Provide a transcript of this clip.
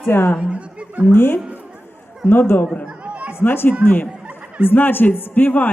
Ні? Ну добре. Значить, ні. Значить, співай.